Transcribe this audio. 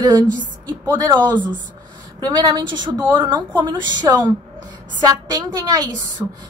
Grandes e poderosos. Primeiramente, Exu do Ouro não come no chão. Se atentem a isso.